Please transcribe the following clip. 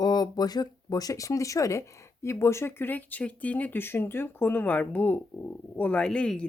O boşa boşa, şimdi şöyle bir boşa kürek çektiğini düşündüğün konu var bu olayla ilgili.